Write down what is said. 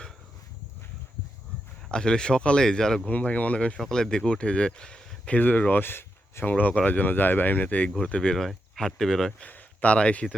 আসলে সকালে যারা ঘুম ভাঙে, মনে করেন সকালের দিকে উঠে যে খেজুরের রস সংগ্রহ করার জন্য যায় বা এমনিতে ঘুরতে বের হয়, হাঁটতে বের হয়, তারা এই শীতে।